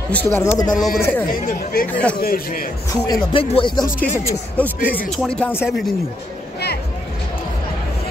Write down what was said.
You still got another medal over there. In the bigger division. In the big boy, those kids are 20 pounds heavier than you.